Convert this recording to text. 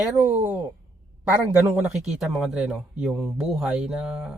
Pero parang ganun ko nakikita, mga dre, no, yung buhay na.